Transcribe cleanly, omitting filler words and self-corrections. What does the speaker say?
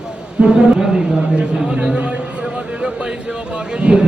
सेवा दे दो भाई, सेवा पा के जी।